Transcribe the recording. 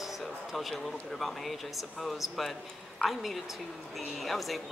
So it tells you a little bit about my age, I suppose. But I made it to I was able